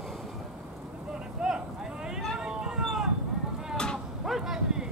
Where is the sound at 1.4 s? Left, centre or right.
Centre.